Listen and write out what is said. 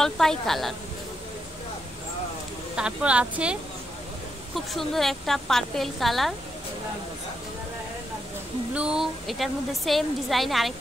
জলপাই কালার। তারপর আছে খুব সুন্দর একটা purple colour, blue, এটার মধ্যে সেম ডিজাইন আরেকটা।